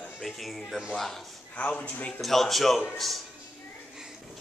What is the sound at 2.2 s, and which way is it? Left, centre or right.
Speech, centre.